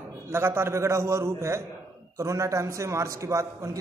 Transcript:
लगातार बिगड़ा हुआ रूप है। कोरोना टाइम से मार्च के बाद उनकी।